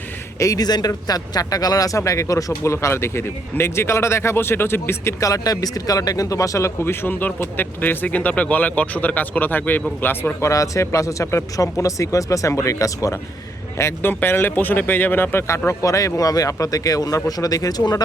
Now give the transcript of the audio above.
এই ডিজাইনটার চারটা কালার আছে, আমরা এক এক করে সবগুলো কালার দেখিয়ে দিব। নেক্সট যে কালারটা দেখাবো সেটা হচ্ছে বিস্কিট কালারটা। বিস্কিট কালারটা কিন্তু মাশাআল্লাহ খুবই সুন্দর। প্রত্যেকটা ড্রেসে কিন্তু আপনার গলায় কট সুতার কাজ করা থাকবে এবং গ্লাস ওয়ার্ক করা আছে, প্লাস হচ্ছে আপনার সম্পূর্ণ sequence plus embroidery কাজ করা। একদম প্যানেলে পোর্শনে পেয়ে যাবেন আপনার কাটওয়ার্ক করা। এবং আমি আপনাদেরকে ওনার পোর্শনটা দেখিয়ে দিচ্ছি। ওনাটা।